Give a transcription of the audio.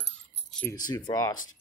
So you can see frost.